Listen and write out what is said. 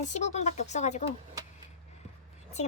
15분밖에 없어가지고 지금.